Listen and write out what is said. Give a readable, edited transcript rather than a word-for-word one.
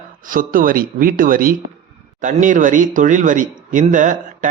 சொத்து வரி, வீட்டு வரி, தண்ணீர் வரி, தொழில் வரி, இந்த.